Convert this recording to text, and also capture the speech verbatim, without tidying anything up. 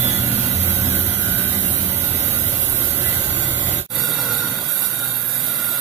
(no speech)